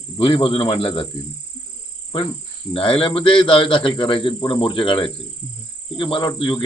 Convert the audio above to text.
दोन्ही बाजूने मांडल्या जातील. पण न्यायालयामध्ये दावे दाखल करायचे आणि पुन्हा मोर्चे काढायचे, ठीक आहे, मला वाटतं योग्य.